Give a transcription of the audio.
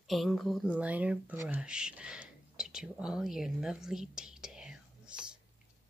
Angled liner brush to do all your lovely details.